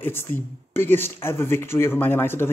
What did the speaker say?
It's the biggest ever victory over Man United, I think.